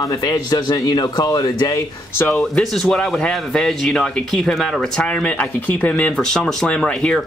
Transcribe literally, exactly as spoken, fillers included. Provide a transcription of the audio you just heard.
Um, if Edge doesn't, you know, call it a day. So this is what I would have if Edge, you know, I could keep him out of retirement. I could keep him in for SummerSlam right here.